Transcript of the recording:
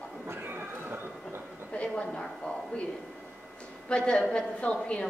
But it wasn't our fault. We didn't. But the Filipino